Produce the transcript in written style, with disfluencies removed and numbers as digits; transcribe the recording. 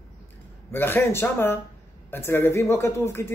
ולכן שמה, אצל הלווים לא כתוב כי.